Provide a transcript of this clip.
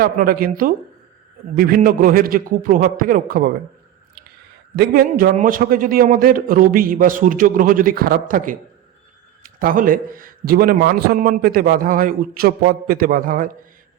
আপনারা কিন্তু বিভিন্ন গ্রহের যে কুপ্রভাব থেকে রক্ষা পাবেন। দেখবেন জন্মছকে যদি আমাদের রবি বা সূর্য গ্রহ যদি খারাপ থাকে, তাহলে জীবনে মান সম্মান পেতে বাধা হয়, উচ্চ পদ পেতে বাধা হয়।